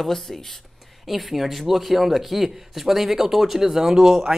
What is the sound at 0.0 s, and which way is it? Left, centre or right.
Speech, centre.